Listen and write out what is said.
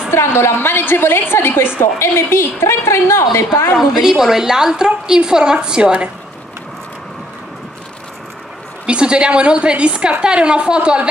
Mostrando la maneggevolezza di questo MB339 tra un velivolo e l'altro in formazione. Vi suggeriamo inoltre di scattare una foto al